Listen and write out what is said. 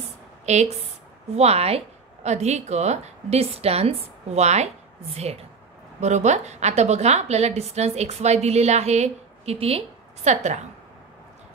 XY अधिक distance YZ, बरोबर. आता बघा, आपल्याला distance XY दिलेला आहे किती? 17.